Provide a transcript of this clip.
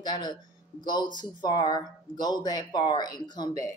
Gotta go too far, go that far and come back.